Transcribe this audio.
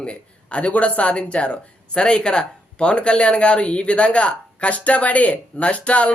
అది కూడా సాధించారు. సరే, ఇక్కడ పవన్ కళ్యాణ్ గారు ఈ విధంగా కష్టపడి నష్టాలను